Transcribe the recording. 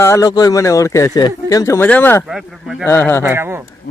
આ લોકો મને ઓળખે છે. કેમ છો, મજામાં? હા. આવો.